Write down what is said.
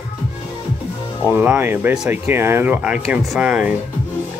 online best I can. I can find.